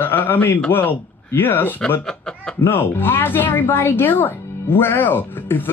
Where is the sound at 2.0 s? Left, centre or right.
Centre.